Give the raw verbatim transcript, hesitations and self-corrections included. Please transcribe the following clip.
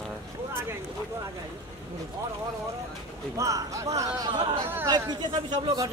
है। पीछे से भी सब लोग।